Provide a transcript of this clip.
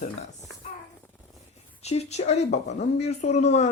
Tırnaz. Çiftçi Ali Baba'nın bir sorunu var.